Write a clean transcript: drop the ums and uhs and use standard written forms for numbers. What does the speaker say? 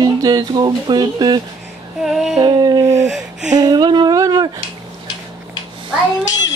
Let's go, baby. Hey, one more, one more.